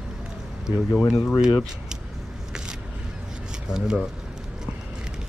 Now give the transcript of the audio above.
We'll go into the ribs. Turn it up.